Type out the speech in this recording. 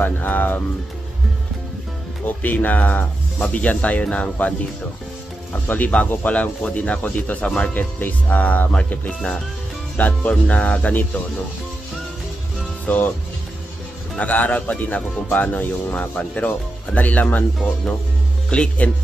Hoping na mabigyan tayo ng kwan dito. Actually, bago pa lang po din ako dito sa marketplace na platform na ganito, no? So, nag-aaral pa din ako kung paano yung mga kwan. Pero, madali lang man po, no? Click and